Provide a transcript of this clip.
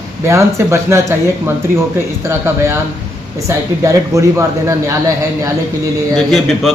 बयान से बचना चाहिए। एक मंत्री होकर इस तरह का बयान, SIT direct गोली मार देना, न्यायालय है, न्यायालय के लिए ले। देखिए, विपक्ष।